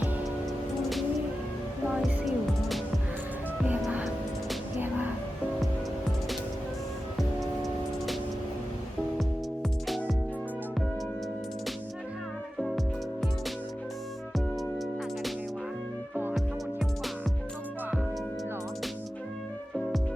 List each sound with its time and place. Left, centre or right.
2.0 s music: centre
7.2 s music: centre
12.5 s music: centre